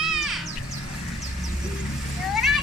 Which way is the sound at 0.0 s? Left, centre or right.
Centre.